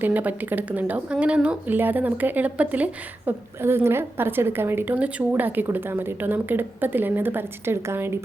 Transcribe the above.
തന്നെ പറ്റി കിടക്കുന്നുണ്ടാവും. അങ്ങനെയൊന്നും ഇല്ലാതെ നമുക്ക് എളുപ്പത്തിൽ അതിങ്ങനെ പറിച്ചെടുക്കാൻ വേണ്ടിയിട്ട് ഒന്ന് ചൂടാക്കി കൊടുത്താൽ മതി കേട്ടോ. നമുക്ക് എളുപ്പത്തിൽ തന്നെ അത് പറിച്ചിട്ടെടുക്കാൻ വേണ്ടി.